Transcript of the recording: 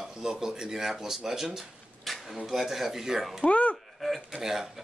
A local Indianapolis legend, and we're glad to have you here. Woo! Yeah.